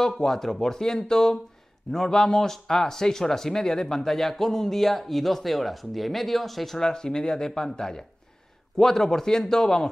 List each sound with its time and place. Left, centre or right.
0.2 s speech: centre
6.9 s speech: centre